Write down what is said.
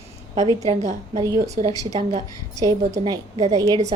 పవిత్రంగా మరియు సురక్షితంగా చేయబోతున్నాయి. గత 7.